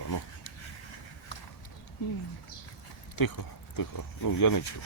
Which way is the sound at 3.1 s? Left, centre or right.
Left.